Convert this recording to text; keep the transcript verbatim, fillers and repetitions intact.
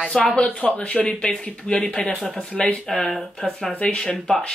So I've got a top that she only basically, we only paid her for the personalization, uh, personalization, but